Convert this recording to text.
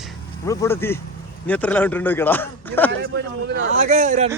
നമ്മളിപ്പോ എത്തി. ഇനി എത്ര കിലോമീറ്റർ ഉണ്ട് നോക്കടാ. ആകെ.